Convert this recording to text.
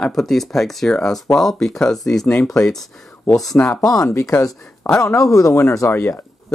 I put these pegs here as well because these nameplates will snap on because I don't know who the winners are yet.